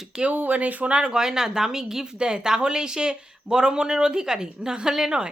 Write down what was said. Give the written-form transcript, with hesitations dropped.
কেউ মানে সোনার গয়না দামি গিফট দেয় তাহলেই সে বড় মনের অধিকারী, নাহলে নয়।